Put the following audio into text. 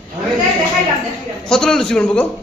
কতটা লুচি বানবো গো?